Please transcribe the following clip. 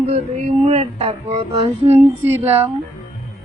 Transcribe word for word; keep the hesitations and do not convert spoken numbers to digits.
ধরে এমন একটা কথা শুনছিলাম।